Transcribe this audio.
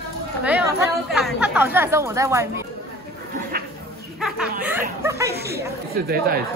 没有，他倒下来的时候我在外面。一次直接再一次。